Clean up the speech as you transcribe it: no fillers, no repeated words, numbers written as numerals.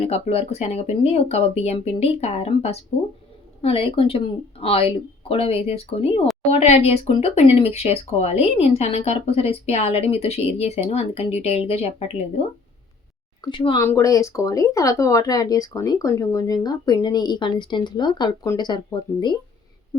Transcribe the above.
కప్పుల వరకు శనగపిండి, ఒక కప్పు బియ్యం పిండి, కారం, పసుపు, అలాగే కొంచెం ఆయిల్ కూడా వేసేసుకొని వాటర్ యాడ్ చేసుకుంటూ పిండిని మిక్స్ చేసుకోవాలి. నేను శనగకారపూస రెసిపీ ఆల్రెడీ మీతో షేర్ చేశాను, అందుకని డీటెయిల్గా చెప్పట్లేదు. కొంచెం వాము కూడా వేసుకోవాలి. తర్వాత వాటర్ యాడ్ చేసుకొని కొంచెం కొంచెంగా పిండిని ఈ కన్సిస్టెన్సీలో కలుపుకుంటే సరిపోతుంది.